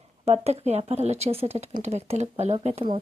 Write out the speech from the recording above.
వర్తక వ్యాపారాలు చేసేటటువంటి వ్యక్తులకు బలోపేతం.